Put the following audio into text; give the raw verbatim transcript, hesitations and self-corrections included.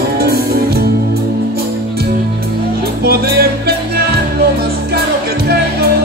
Yo podría empeñar lo más caro que tengo.